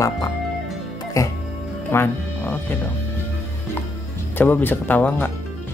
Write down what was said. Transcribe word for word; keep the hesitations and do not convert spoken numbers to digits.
Kelapa. Oke, man. Oke dong. Coba bisa ketawa nggak?